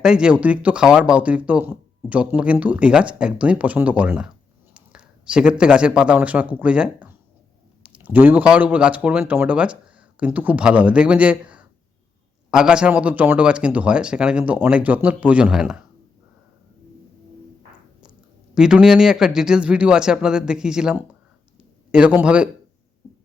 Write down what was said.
একটাই যে অতিরিক্ত খাওয়ার বা অতিরিক্ত যত্ন কিন্তু এই গাছ একদমই পছন্দ করে না। সেক্ষেত্রে গাছের পাতা অনেক সময় কুঁকড়ে যায়। জৈব খাওয়ার উপর গাছ করবেন টমেটো গাছ কিন্তু খুব ভালো হবে। দেখবেন যে আগাছার মতন টমেটো গাছ কিন্তু হয়, সেখানে কিন্তু অনেক যত্নের প্রয়োজন হয় না। পিটুনিয়া নিয়ে একটা ডিটেলস ভিডিও আছে, আপনাদের দেখিয়েছিলাম। এরকমভাবে।